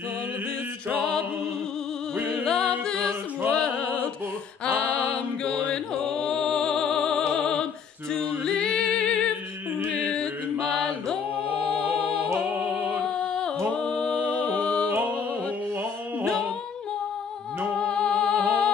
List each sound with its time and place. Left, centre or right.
2.2 s music: centre; by 5.2 s left
5.6 s music: left
8.1 s a capella: centre
9.8 s music: left
13.3 s a capella: left
14.1 s music: left
17.7 s music: left